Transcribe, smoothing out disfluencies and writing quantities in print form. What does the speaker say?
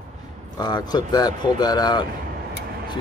Clipped that, pulled that out.